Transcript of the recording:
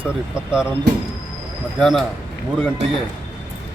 2026ರಂದು ಮಧ್ಯಾಹ್ನ 3 ಗಂಟೆಗೆ.